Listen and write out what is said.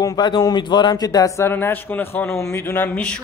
بعد امیدوارم که دسته رو نشکونه خانم، می‌دونم.